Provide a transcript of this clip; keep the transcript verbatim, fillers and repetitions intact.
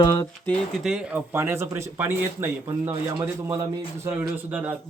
ते तिथे अ, पाण्याचं प्रेशर, पाणी येत नाही, पण यामध्ये तुम्हाला मी दुसरा व्हिडिओ सुद्धा.